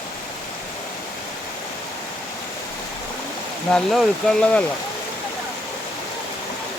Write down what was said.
നല്ല ഒഴുക്കുള്ള വെള്ളം.